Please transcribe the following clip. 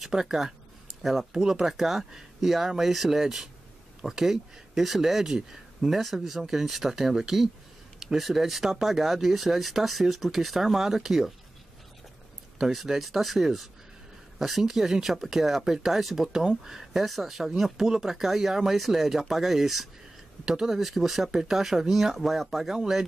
Para cá. Ela pula para cá e arma esse LED, ok? Esse LED, nessa visão que a gente está tendo aqui, esse LED está apagado e esse LED está aceso porque está armado aqui, ó. Então esse LED está aceso. Assim que a gente quer apertar esse botão, essa chavinha pula para cá e arma esse LED, apaga esse. Então toda vez que você apertar a chavinha, vai apagar um LED.